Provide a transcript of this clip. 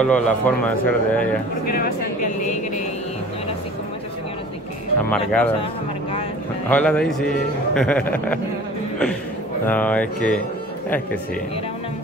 Solo la forma de ser de ella. Porque era bastante alegre y no era así como esas señoras de que amargadas. Amargadas. Hola, Daisy. No, es que sí. Era una